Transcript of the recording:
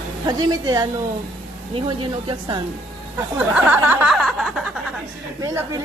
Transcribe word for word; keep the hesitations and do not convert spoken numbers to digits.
初めてあの日本人のお客さん。みんな。